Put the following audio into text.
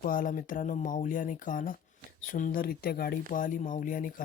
पळाला मित्रांनो माऊली आणि कान्हा. सुंदररित्या गाडी पळाली माऊली आणि कान्हा.